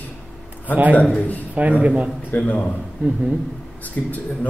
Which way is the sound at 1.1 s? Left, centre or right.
Left.